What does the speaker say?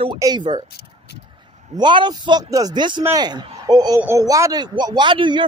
Averp. Why the fuck does this man, or why do your